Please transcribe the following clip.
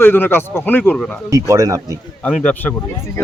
এই ধরনের কাজ কখনোই করবে না। কি করেন আপনি? আমি ব্যবসা করি।